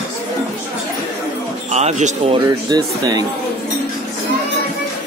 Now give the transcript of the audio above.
I've just ordered this thing.